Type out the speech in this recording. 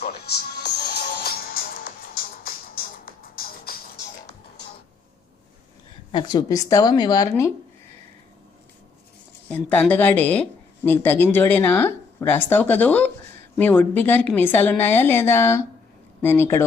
Products. నాకు చూపిస్తావా మీ వారిని? ఎంత అందగాడే, నీకు తగిన జోడేనా? వ్రాస్తావు కదూ. మీ ఉడ్బి గారికి మీసాలున్నాయా లేదా? నేను ఇక్కడ.